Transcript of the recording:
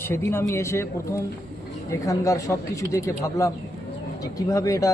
সেদিন আমি এসে প্রথম এখানকার সব কিছু দেখে ভাবলাম যে কিভাবে এটা।